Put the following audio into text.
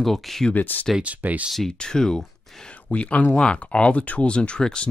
Qubit Statespace C2, we unlock all the tools and tricks